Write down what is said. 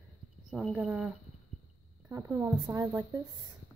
So I'm gonna kind of put them on the side like this.